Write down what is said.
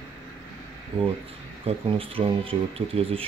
Вот, как он устроен внутри. Вот тут язычок.